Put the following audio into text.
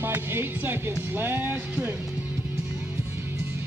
Mike, 8 seconds. Last trick.